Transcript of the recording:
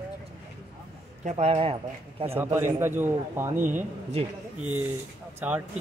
क्या पाया गया यहाँ पर? क्या यहाँ पर इनका जो पानी है जी, ये चार्ट की।